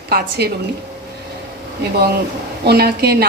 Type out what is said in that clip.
কাছের উনি, এবং ওনাকে না।